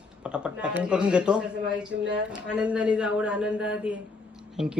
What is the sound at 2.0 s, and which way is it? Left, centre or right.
Speech, right.